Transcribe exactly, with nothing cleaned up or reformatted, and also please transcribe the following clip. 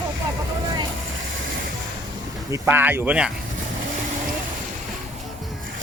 มีปลาอยู่ปะเนี่ย